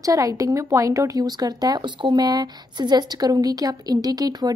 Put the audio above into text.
Writing में point out use करता है उसको मैं सजेस्ट करूँगी कि आप इंडिकेट वर्ड।